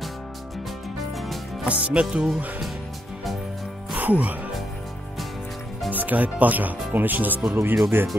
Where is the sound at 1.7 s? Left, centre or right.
Right.